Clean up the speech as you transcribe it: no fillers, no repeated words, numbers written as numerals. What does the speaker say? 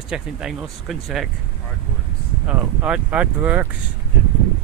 Zegt in het Engels, kunstwerk. Artworks. Oh, artworks.